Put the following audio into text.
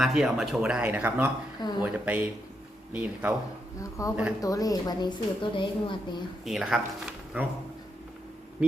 ารถที่เอามาโชว์ได้นะครับเนาะ ค่ะ กลัวจะไปนี่เขา เอาขอเบิ่งตัวเลขบัดนี้ซื้อตัวใดงวดนี้ นี่แหละครับเอา